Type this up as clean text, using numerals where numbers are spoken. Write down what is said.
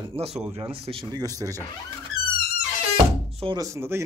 Nasıl olacağını size şimdi göstereceğim. Sonrasında da yine